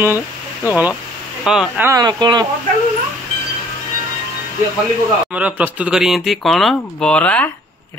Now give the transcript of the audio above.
ଭଲ। ହଁ, ଆଣ ଆଣ। କ'ଣ ଆମର ପ୍ରସ୍ତୁତ କରିଛନ୍ତି? କ'ଣ ବରା?